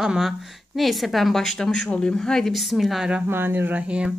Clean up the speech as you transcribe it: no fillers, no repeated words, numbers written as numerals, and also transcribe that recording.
Ama neyse ben başlamış olayım. Haydi bismillahirrahmanirrahim.